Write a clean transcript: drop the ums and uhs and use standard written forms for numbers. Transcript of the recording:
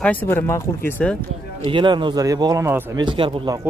Qaysi biri ma'qul kelsa, egalarini o'zlariga bog'lana olasizlar. Magic Carpotlar.